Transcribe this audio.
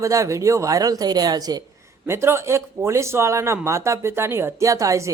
બધા video viral થઈ રહ્યા છે. મિત્રો, એક પોલીસવાળાના માતા પિતાની હત્યા થાય છે.